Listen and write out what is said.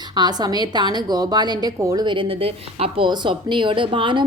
ആ സമയത്താണ് ഗോപാലന്റെ കോള് വരുന്നത്. അപ്പോൾ സ്വപ്നയോട് ഭാനു.